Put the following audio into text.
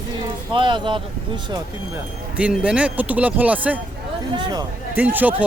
6200 তিন বেন। তিন বেনে কতগুলো ফল আছে? 300। 300 ফল।